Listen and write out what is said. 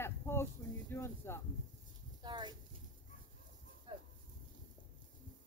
That post when you're doing something. Sorry. Oh.